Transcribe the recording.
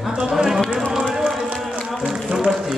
ตบมือให้กับด้วยนะครับ เป็นซุปเปอร์จิ๋ว